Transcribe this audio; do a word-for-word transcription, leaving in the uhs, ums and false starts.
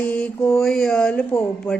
કોયલ પોપટ.